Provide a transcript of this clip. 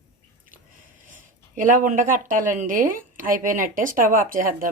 ఇలా ఉండకట్టాలండి. అయిపోయినట్టే stove off చేసేద్దాం.